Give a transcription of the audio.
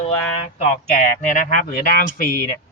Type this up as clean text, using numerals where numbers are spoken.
ตัวกอกแกกเนี่ยนะครับ หรือด้ามฟรีเนี่ย